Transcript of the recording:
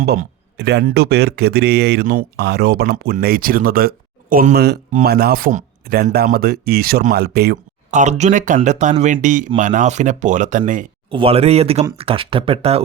കുടുംബം രണ്ടു പേർക്കെതിരെയായിരുന്നു ആരോപണം ഉന്നയിച്ചിരുന്നത്. ഒന്ന് മനാഫും രണ്ടാമത് ഈശ്വർ മാൽപെയും. അർജുനെ കണ്ടെത്താൻ വേണ്ടി മനാഫിനെ പോലെ തന്നെ വളരെയധികം കഷ്ടപ്പെട്ട.